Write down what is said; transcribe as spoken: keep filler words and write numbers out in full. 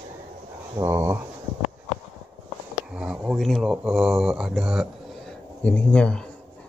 Oh. Nah, oh ini loh, eh, ada ininya.